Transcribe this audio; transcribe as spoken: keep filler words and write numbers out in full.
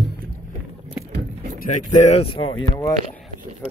Take this. Oh, you know what? I should put